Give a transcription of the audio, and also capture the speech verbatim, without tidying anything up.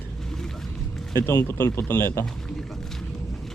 Hindi pa. Itong putol-putol na ito. Hindi pa.